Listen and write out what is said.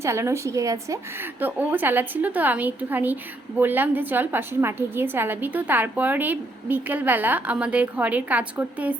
চালানো শিখে গেছে। তো ও চালাচ্ছিল, তো আমি একটুখানি বললাম যে চল পাশের মাঠে গিয়ে চালাবি। তো তারপরে বিকেলবেলা আমাদের ঘরের কাজ করতে।